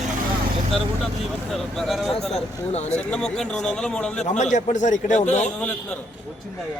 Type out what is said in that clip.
ఎంత అనుకుంటే అంత చూపిస్తున్నారు. బంగారం ఇస్తున్నారు. చిన్న మొక్క 200 300 రమ్మని చెప్పండి సార్, ఇక్కడే ఉన్నాం. 500 ఇస్తున్నారు.